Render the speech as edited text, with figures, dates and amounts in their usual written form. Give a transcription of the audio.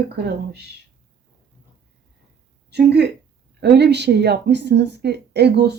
Kırılmış. Çünkü öyle bir şey yapmışsınız ki